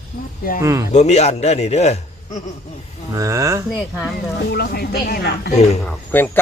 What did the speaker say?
บ่มีอันเด้อนี่เด้อ นะ เลขหามเลย ปูเราให้ตัวนี้ล่ะ เออ เป็น